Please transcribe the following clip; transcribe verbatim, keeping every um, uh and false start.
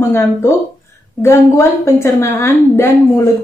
Mengantuk, gangguan pencernaan, dan mulut.